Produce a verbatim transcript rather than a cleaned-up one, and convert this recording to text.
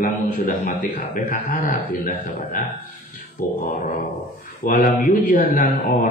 Lamun sudah mati kabeh kakara pindah kepada fuqara. Walam yujad lan.